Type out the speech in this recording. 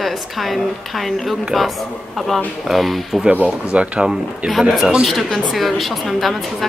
Da ist kein irgendwas. Genau. Aber wo wir aber auch gesagt haben, wir haben das Grundstück günstiger geschossen. Wir haben damals gesagt,